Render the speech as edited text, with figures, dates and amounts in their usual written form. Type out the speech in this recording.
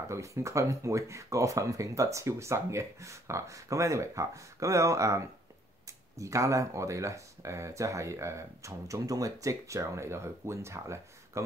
都應該唔會過分永不超生嘅嚇。咁 anyway 嚇，咁樣而家咧我哋咧即係從種種嘅跡象嚟到去觀察咧。咁。